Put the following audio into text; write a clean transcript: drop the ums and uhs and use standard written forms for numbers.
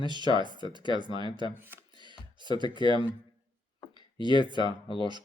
Нещастя, таке, знаєте, все-таки є ця ложка.